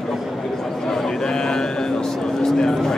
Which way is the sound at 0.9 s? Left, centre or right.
Centre.